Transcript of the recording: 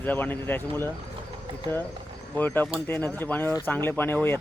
पाणी, त्याच्यामुळं इथं बोयटा पण ते नदीच्या पाण्यावर चांगले पाण्यावर येतात.